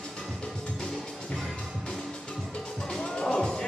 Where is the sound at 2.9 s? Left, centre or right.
Centre.